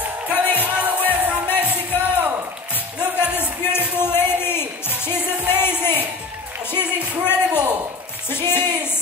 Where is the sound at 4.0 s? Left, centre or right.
Left.